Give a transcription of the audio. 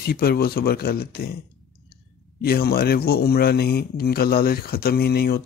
इसी पर वो सब्र कर लेते हैं। ये हमारे वो उमरा नहीं जिनका लालच ख़त्म ही नहीं होता।